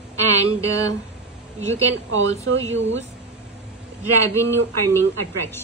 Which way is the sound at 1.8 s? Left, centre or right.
Right.